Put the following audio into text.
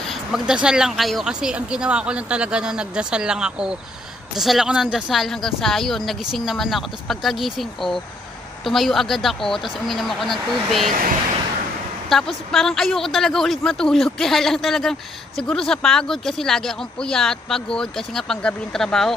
Magdasal lang kayo kasi ang ginawa ko lang talaga noon, nagdasal lang ako. Dasal ako ng dasal hanggang sa yun, nagising naman ako. Tapos pagkagising ko, tumayo agad ako, tapos uminom ako ng tubig. Tapos parang ayoko talaga ulit matulog. Kaya lang talagang siguro sa pagod kasi lagi akong puyat, pagod kasi nga panggabi yung trabaho.